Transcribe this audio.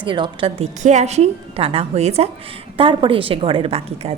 রথটা দেখে আসি, টানা হয়ে যাক, তারপরে এসে ঘরের বাকি কাজ।